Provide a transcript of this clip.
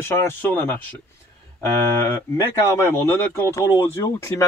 Cher sur le marché. Mais quand même, on a notre contrôle audio, climat.